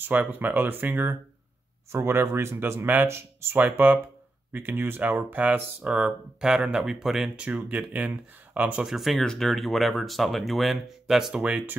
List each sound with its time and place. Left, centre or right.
0.0 s speech: right
3.5 s speech: right; by 7.2 s centre
7.3 s speech: centre
8.8 s speech: centre